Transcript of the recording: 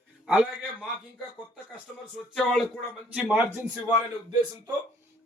అలాగే మాకు ఇంకా కొత్త కస్టమర్స్ వచ్చే వాళ్ళకు కూడా మంచి మార్జిన్స్ ఇవ్వాలనే ఉద్దేశంతో.